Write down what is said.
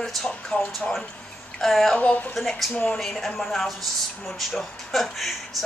A top coat on. I woke up the next morning and my nails were smudged up. So.